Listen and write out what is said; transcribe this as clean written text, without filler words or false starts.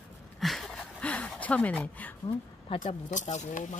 처음에는 응? 발짝 묻었다고 막.